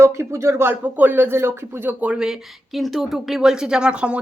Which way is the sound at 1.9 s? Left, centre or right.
Right.